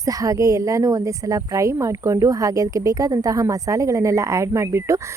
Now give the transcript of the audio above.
ಹಾಗೆ ಎಲ್ಲನೂ ಒಂದೇ ಸಲ ಫ್ರೈ ಮಾಡಿಕೊಂಡು, ಹಾಗೆ ಅದಕ್ಕೆ ಬೇಕಾದಂತಹ ಮಸಾಲೆಗಳನ್ನೆಲ್ಲ ಆ್ಯಡ್ ಮಾಡಿಬಿಟ್ಟು.